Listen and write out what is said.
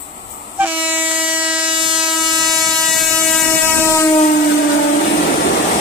(no speech)